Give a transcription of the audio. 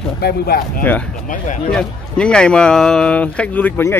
30 bàn. Yeah. Những ngày mà khách du lịch vào những ngày.